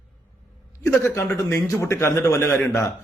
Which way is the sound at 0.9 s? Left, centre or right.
Left.